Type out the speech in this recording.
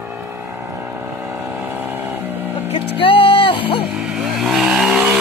खिंच के।